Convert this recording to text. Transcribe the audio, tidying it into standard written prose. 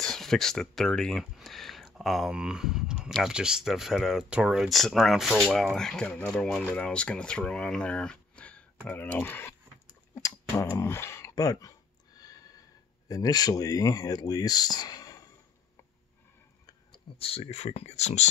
Fixed at 30. I've had a toroid sitting around for a while. I got another one that I was going to throw on there. I don't know. But initially, at least, let's see if we can get some